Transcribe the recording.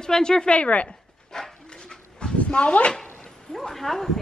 Which one's your favorite? Small one? You don't have a